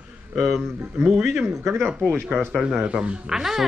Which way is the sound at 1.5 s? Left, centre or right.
Right.